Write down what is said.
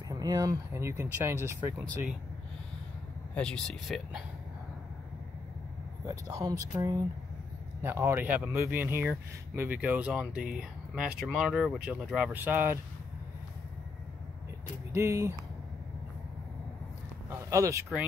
And you can change this frequency as you see fit. Back to the home screen. Now I already have a movie in here. Movie goes on the master monitor, which is on the driver's side. Hit DVD. On the other screen,